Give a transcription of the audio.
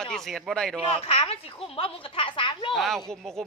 ฏิเสธบ่ได้ดอก พี่น้องขา มันสิคุ้มบ่หมูกระทะ 3 โล อ้าว คุ้มบ่คุ้ม